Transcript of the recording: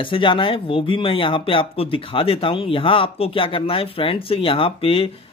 कैसे जाना है वो भी मैं यहाँ पे आपको दिखा देता हूँ। यहाँ आपको क्या करना है फ्रेंड्स, यहाँ पे